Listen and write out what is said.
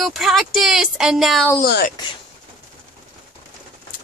Practice, and now look.